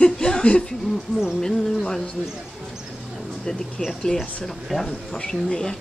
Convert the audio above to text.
Moren min, hun var jo sånn dedikert leser, da. Pasjonert.